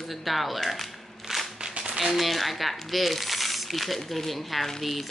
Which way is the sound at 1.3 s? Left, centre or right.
Centre.